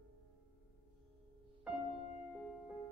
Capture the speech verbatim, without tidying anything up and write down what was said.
(no speech)